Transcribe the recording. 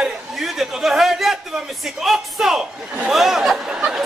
Ljudet och då hörde jag att det var musik också! Ja.